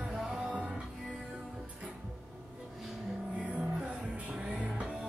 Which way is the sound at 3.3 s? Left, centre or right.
Right.